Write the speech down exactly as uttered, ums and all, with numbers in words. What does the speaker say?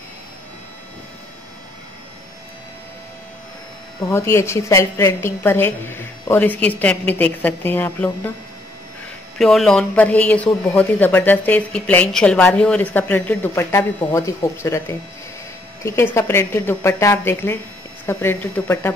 बहुत ही अच्छी self printing पर है और इसकी स्टेप भी देख सकते हैं आप लोग ना। प्योर लॉन पर है ये सूट, बहुत ही ज़बरदस्त है। इसकी प्लेन शलवार है और इसका प्रिंटेड दुपट्टा भी बहुत ही खूबसूरत है। ठीक है, इसका प्रिंटेड दुपट्टा आप देख लें, इसका प्रिंटेड दुपट्टा।